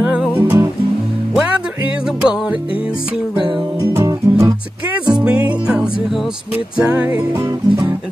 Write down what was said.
When there is nobody is around, she kisses me and she holds me tight. And